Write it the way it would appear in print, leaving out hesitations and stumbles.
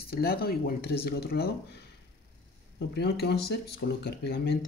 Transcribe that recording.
Este lado, igual 3 del otro lado. Lo primero que vamos a hacer es colocar pegamento.